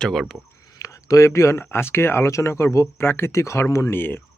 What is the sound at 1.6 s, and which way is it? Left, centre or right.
Speech, left.